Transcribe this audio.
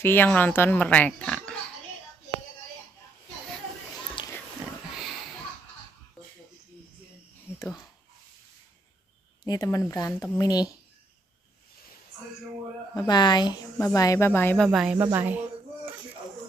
Yang nonton mereka. Itu. Ini teman berantem ini. Bye bye, bye bye, bye bye, bye bye, bye bye.